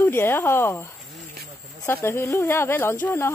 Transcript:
Lug diam ho. Xav tawm hws lug thiab peb los ntsuag no.